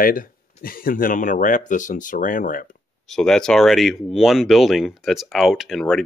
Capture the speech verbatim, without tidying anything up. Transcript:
And then I'm gonna wrap this in saran wrap. So that's already one building that's out and ready.